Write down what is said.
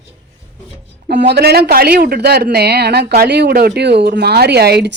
நான் முதல்லலாம் கழுவி விட்டுட்டு தான் இருந்தேன். ஆனால் கழுவி விட விட்டு ஒரு மாதிரி ஆயிடுச்சு.